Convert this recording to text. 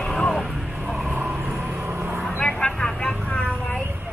ลูก แม่เขาถามราคาไว้